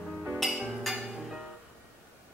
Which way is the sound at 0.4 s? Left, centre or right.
Centre.